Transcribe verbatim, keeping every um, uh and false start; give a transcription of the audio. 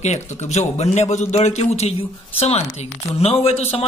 કે એક. તો કે જો બંને બાજુ દળ કેવું થઈ ગયું? સમાન થઈ ગયું. જો ન હોય તો સમાન.